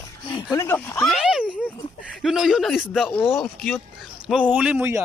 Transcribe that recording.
Huling ko. Yun oh, yun ang isda oh. Ang cute. Mahuhuli mo yan.